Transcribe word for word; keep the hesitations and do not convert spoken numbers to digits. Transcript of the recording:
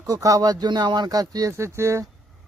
খাবার জন্য আমার কাছে এসেছে।